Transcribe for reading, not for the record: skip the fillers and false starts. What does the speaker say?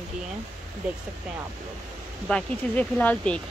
की हैं, देख सकते हैं आप लोग। बाकी चीज़ें फ़िलहाल देख।